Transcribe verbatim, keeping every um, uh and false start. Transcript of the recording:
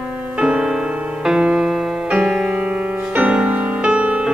(no speech)